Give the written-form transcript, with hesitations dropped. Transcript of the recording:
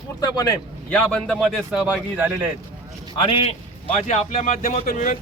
पूर्णपणे या बंदमध्ये सहभागी झालेले आहेत आणि माझी आपल्या माध्यमातून विनंती.